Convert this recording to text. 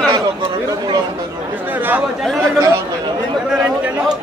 ఒక రెండు మూడు.